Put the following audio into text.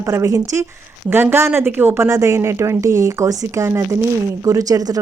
ప్రవహించి గంగా నదికి ఉపనది అయినటువంటి కౌశికా నదిని గురుచరిత్ర.